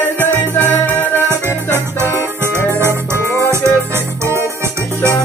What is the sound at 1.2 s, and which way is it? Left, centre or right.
Music, right.